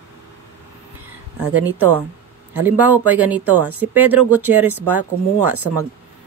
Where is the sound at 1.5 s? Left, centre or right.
Centre.